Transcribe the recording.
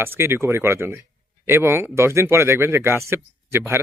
গাছকে রিকভারি করার জন্য। এবং 10 দিন পরে দেখবেন যে গাছে যে ভাইরাস।